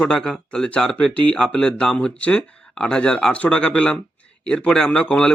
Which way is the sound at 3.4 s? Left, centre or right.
Centre.